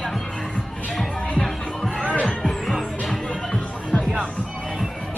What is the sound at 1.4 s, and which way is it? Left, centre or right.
Music, centre.